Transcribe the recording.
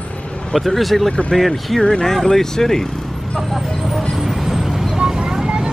But there is a liquor ban here in Angeles City.